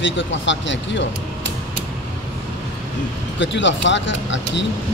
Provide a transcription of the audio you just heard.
Vem com a faquinha aqui, ó. O cantinho da faca aqui.